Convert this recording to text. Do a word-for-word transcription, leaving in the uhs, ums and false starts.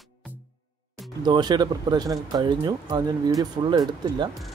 ദോശയുടെ പ്രിപ്പറേഷനൊക്കെ കഴിഞ്ഞു. അത് ഞാൻ വീഡിയോ ഫുള്ള് എടുത്തില്ല.